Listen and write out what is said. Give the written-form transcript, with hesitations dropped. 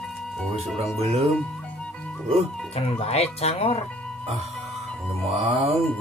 Terus urang belum. Kan bae cangor. Ah, memang.